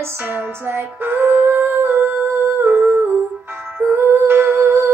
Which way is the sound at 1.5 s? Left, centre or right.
Right.